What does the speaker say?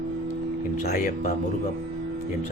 என் சாயப்பா முருகப், என்.